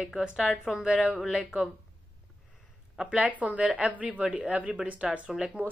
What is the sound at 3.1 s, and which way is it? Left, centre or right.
Speech, right.